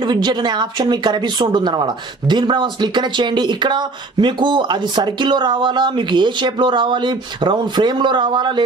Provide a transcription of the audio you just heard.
Widget అనే option మీకు కనిపిస్తూ ఉంటుంది అనమాట. దీనిపైన క్లిక్ అనేది చేయండి. ఇక్కడ మీకు అది సర్కిల్లో రావాలా, మీకు ఏ షేప్ లో రావాలి, రౌండ్ ఫ్రేమ్ లో రావాలా,